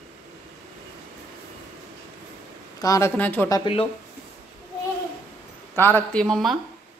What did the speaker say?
कहाँ रखना है छोटा पिल्लो? कहाँ रखती है मम्मा?